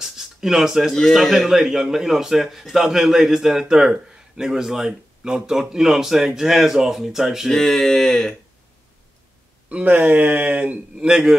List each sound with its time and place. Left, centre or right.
0.0 s a sound: centre
1.1 s speech: centre
7.5 s speech: centre
9.7 s speech: right
9.9 s speech: right
11.0 s speech: centre